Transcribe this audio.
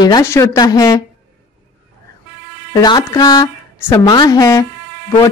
Rush होता है। रात का समा है। बहुत।